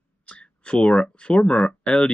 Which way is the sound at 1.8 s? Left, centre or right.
Centre.